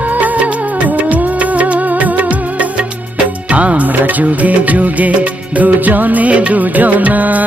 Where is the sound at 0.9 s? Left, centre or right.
Right.